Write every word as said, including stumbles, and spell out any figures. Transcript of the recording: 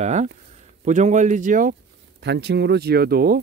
보존관리지역 단층으로 지어도.